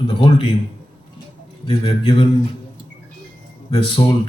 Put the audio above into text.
The whole team, I think they've given their soul.